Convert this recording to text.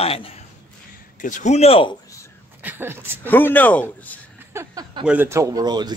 Because who knows? Who knows where the toll road's